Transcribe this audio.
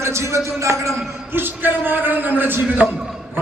ജീവിതത്തിൽ ഉണ്ടാകണം. പുഷ്കലമാകണം നമ്മുടെ ജീവിതം.